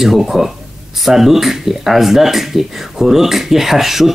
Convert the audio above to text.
Гьоко. ЦӀадукьги, гӀаздакьги, гьорокьги хӀарщул.